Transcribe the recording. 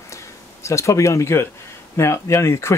So it's probably going to be good. Now, the only